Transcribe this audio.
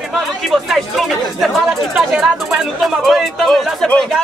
Mano, que você é estrume. Cê fala que tá gerado, mas não toma banho, então melhor cê pegar.